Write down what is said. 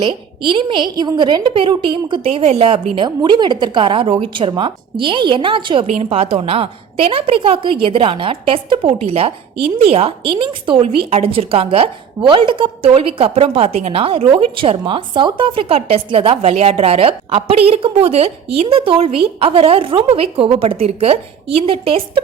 இனிமே இவங்க ரெண்டு பேரும் டீமுக்கு தேவையில்லை அப்படின்னு முடிவு எடுத்திருக்காரா ரோஹித் சர்மா. ஏன் என்னாச்சு அப்படின்னு பார்த்தோம்னா, தென்னாப்பிரிக்காக்கு எதிரான டெஸ்ட் போட்டியில இந்தியா இன்னிங்ஸ் தோல்வி அடைஞ்சிருக்காங்க. வேர்ல்டு கப் தோல்விக்கு அப்புறம் பாத்தீங்கன்னா ரோஹித் சர்மா சவுத் ஆப்பிரிக்கா டெஸ்ட்ல தான் விளையாடுறாரு. அப்படி இருக்கும்போது இந்த தோல்வி அவரை ரொம்பவே கோபப்படுத்தியிருக்கு. இந்த டெஸ்ட்